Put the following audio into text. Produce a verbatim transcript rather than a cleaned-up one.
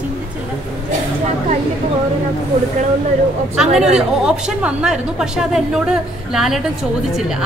ചിന്തിച്ചില്ല. അങ്ങനെ ഒരു ഓപ്ഷൻ വന്നായിരുന്നു, പക്ഷെ അത് എന്നോട് ലാലേട്ടൻ ചോദിച്ചില്ല.